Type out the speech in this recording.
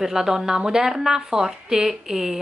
Per la donna moderna, forte e